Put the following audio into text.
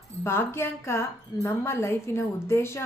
ಭಾಗ್ಯಾಂಕ ನಮ್ಮ ಲೈಫಿನ ಉದ್ದೇಶ.